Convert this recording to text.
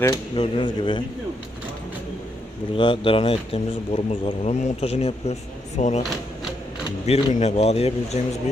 Gördüğünüz gibi burada drene ettiğimiz borumuz var. Onun montajını yapıyoruz. Sonra birbirine bağlayabileceğimiz bir